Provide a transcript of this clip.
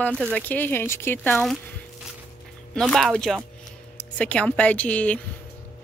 Plantas aqui, gente, que estão no balde, ó. Isso aqui é um pé de